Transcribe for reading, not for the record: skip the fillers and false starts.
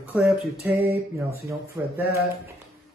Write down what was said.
Clips, your tape, you know, so you don't thread that.